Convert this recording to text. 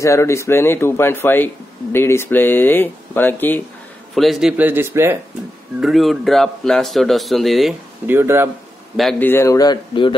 డిస్ప్లేని 2.5D display. ఇది మనకి full HD plus display, dew drop notch తోటి వస్తుంది. ఇది dew drop back design కూడా డ్యూ.